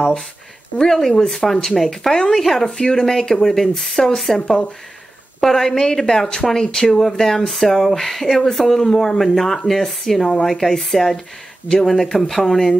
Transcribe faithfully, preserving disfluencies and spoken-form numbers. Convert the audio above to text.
Really was fun to make. If I only had a few to make, it would have been so simple. But I made about twenty-two of them, so it was a little more monotonous, you know, like I said, doing the components.